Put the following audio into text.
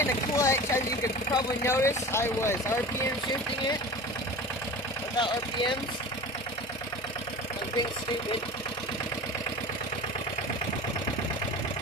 The clutch, as you could probably notice, I was RPM shifting it without RPMs. I was being stupid.